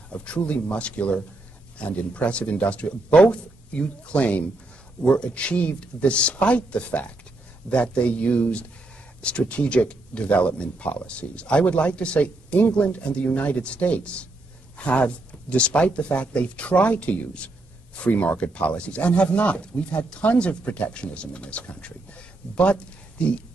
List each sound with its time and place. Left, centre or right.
0.1 s speech: left